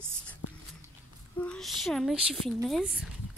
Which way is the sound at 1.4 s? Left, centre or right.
Centre.